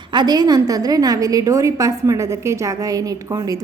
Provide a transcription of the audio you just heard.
ಅದೇನಂತಂದರೆ, ನಾವಿಲ್ಲಿ ಡೋರಿ ಪಾಸ್ ಮಾಡೋದಕ್ಕೆ ಜಾಗ ಏನು ಇಟ್ಕೊಂಡಿದ್ವಿ.